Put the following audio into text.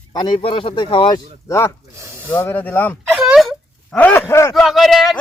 পানি পড়ার সাথে খাওয়াইস, যা দোয়া করে দিলাম। দোয়া করেন।